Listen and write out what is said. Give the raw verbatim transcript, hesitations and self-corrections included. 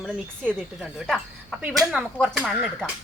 നമ്മൾ മിക്സ് ചെയ്തിട്ടിട്ടുണ്ട് കേട്ടോ. അപ്പോൾ ഇവിടെ നമുക്ക് കുറച്ച് മണ്ണെടുക്കാം.